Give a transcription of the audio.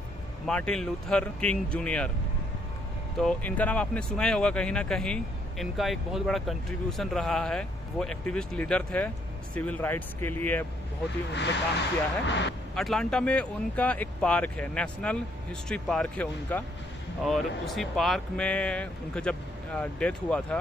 Martin Luther king junior. तो इनका नाम आपने सुना ही होगा कहीं ना कहीं। इनका एक बहुत बड़ा कंट्रीब्यूशन रहा है, वो एक्टिविस्ट लीडर थे, सिविल राइट्स के लिए बहुत ही उन्होंने काम किया है। अटलांटा में उनका एक पार्क है, national history park है उनका, और उसी पार्क में उनका जब डेथ हुआ था।